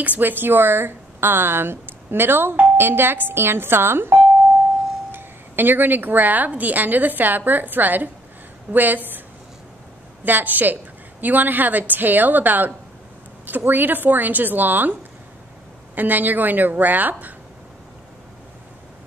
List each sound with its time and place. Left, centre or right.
0.0 s a woman's voice: right
10.2 s a woman's voice: right